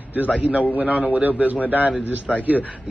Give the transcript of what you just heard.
Just like he know what went on and whatever else went down, and just like here.